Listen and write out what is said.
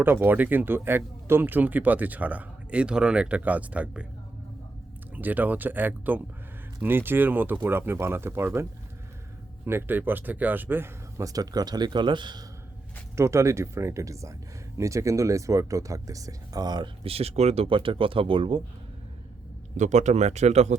ওটা বডি কিন্তু একদম চুমকি পাতি ছাড়া এই ধরনের একটা কাজ থাকবে, যেটা হচ্ছে একদম নিচের মতো করে আপনি বানাতে পারবেন। নেকটা এই পাশ থেকে আসবে, mustard Kathali colour, totally different একটা ডিজাইন। নিচে কিন্তু লেস ওয়ার্কটাও থাকতেছে। আর বিশেষ করে দোপাট্টার কথা বলবো, দোপাট্টার ম্যাটেরিয়ালটা।